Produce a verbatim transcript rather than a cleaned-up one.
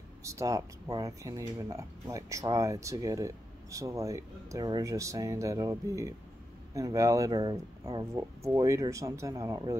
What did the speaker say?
Stopped where I can't even like try to get it. So like they were just saying that it'll be invalid or, or void or something. I don't really.